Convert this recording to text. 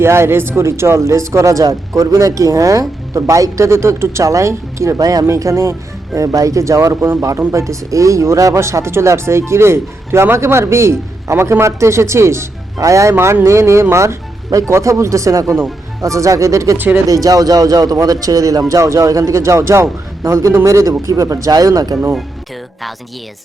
আয় রেস করি, চল রেস করা যাক। করবি নাকি? হ্যাঁ, তোর বাইকটাতে তো একটু চালাই। কি রে ভাই, আমি এখানে বাইকে যাওয়ার কোনো বাটন পাইতেছি। এই ওরা আবার সাথে চলে আসছে। এই কি রে, তুই আমাকে মারবি? আমাকে মারতে এসেছিস? আয় আয়, মার, নে নে মার। ভাই কথা বলতেছে না কোনো। আচ্ছা যাক, এদেরকে ছেড়ে দেই। যাও যাও যাও, তোমাদের ছেড়ে দিলাম। যাও যাও, এখান থেকে যাও যাও, নাহলে কিন্তু মেরে দেবো। কি ব্যাপার, যাইও না কেন? 2,000 years.